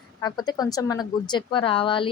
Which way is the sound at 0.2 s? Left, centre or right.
Centre.